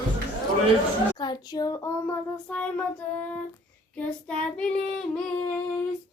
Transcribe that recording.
Kaç yıl olmadı saymadı. Göster bilimiz.